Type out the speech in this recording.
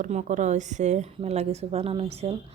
করা হয়েছে, মেলা কিছু বানানো হয়েছে।